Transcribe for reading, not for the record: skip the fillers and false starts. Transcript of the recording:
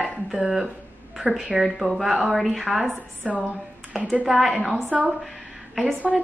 The prepared boba already has. So I did that, and also I just wanted